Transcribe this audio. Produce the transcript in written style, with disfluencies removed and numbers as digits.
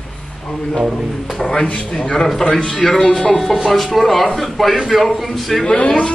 Amen. Amen. Prys die Here, prys die Here. Ons wil vir pastoor Hartens baie welkom sê by ons.